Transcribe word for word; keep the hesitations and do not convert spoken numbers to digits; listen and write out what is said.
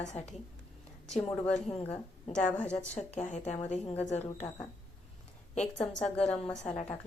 साठी चिमूटभर हिंग, ज्या भाज्यात शक्य आहे त्यामध्ये हिंग जरूर टाका. एक चमचा गरम मसाला टाकला.